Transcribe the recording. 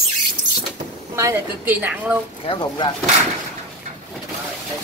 Máy này cực kỳ nặng luôn. Kéo thùng ra.